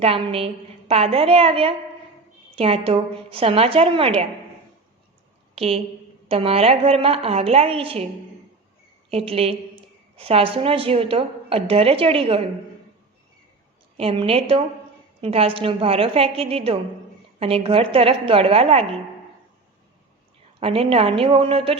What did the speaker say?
ગામને પાદરે આવ્યા ત્યાં તો સમાચાર મળ્યા કે તમારા ઘરમાં આગ લાગી છે. એટલે સાસુનો જીવ તો અધ્ધરે ચડી ગયો. એમણે તો ઘાસનો ભારો ફેંકી દીધો અને ઘર તરફ દોડવા લાગી. અને નાની વહુનો તો.